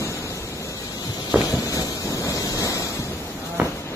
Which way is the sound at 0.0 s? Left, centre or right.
Left.